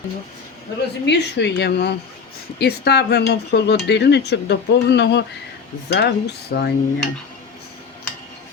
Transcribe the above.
Розмішуємо і ставимо в холодильничок до повного загусання.